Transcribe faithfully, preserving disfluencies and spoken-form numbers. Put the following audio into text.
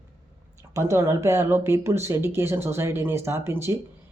పంతొమ్మిది వందల నలభై ఆరులో పీపుల్స్ ఎడ్యుకేషన్ సొసైటీని స్థాపించి.